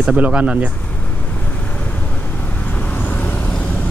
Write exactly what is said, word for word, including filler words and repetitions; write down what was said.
Kita belok kanan ya.